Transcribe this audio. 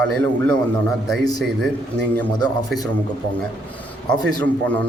காலையில் உள்ளே வந்தோன்னா தயவுசெய்து நீங்கள் மொதல் ஆஃபீஸ் ரூமுக்கு போங்க. ஆஃபீஸ் ரூம் போனோன்னா.